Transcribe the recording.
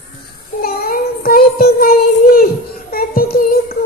நான் கைத்து.